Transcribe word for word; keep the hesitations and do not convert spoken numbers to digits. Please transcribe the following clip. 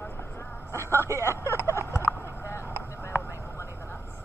Oh yeah. Then they will make more money than us.